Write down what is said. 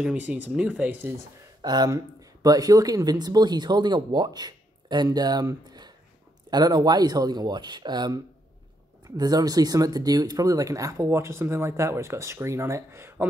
Going to be seeing some new faces. But if you look at Invincible, he's holding a watch, and I don't know why he's holding a watch. There's obviously something to do. It's probably like an Apple Watch or something like that, where it's got a screen on it. Or